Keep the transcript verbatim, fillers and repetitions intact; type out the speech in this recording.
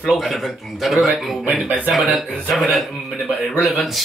Floating. Relevant, relevant, irrelevant.